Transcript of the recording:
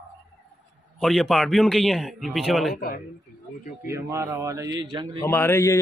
और ये पहाड़ भी उनके ही हैं, ये पीछे वाले? ये हमारा वाला, ये जंगली। हमारे ये।